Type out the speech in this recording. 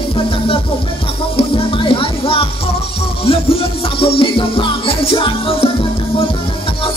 ก็จับแต่ผมไม่ปักเพราะคุณแค่ไม่ให้ค่ะ และเพื่อนสาวคนนี้ก็ปากแดงชาติ